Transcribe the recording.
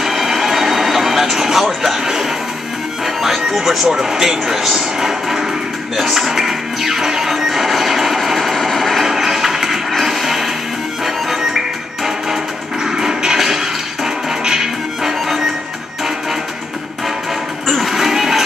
Got my magical powers back. My uber sword of dangerousness.